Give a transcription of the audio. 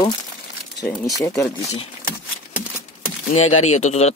तो नीचे कर दीजिए। नया गाड़ी है तो थोड़ा।